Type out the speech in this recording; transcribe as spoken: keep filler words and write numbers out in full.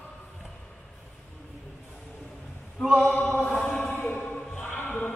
Dua kosong.